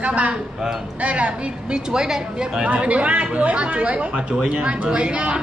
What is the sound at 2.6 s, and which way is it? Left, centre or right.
A woman's voice, right.